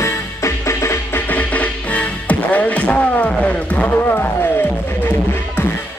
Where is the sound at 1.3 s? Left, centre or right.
Left.